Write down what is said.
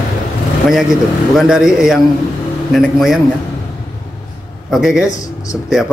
Pokoknya gitu, bukan dari eyang nenek moyangnya. Oke guys, seperti apa?